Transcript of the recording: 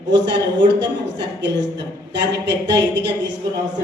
ఓసారి ఓడతాం, ఓసారి గెలుస్తాం. దాన్ని పెద్ద ఇదిగా తీసుకునే అవసరం.